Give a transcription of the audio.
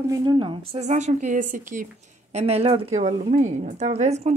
Alumínio não. Vocês acham que esse aqui é melhor do que o alumínio? Talvez quando